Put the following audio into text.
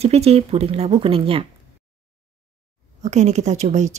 Icip-icip puding labu kuningnya. Oke, ini kita coba.